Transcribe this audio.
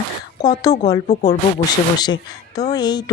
কত গল্প করব বসে বসে। তো এই।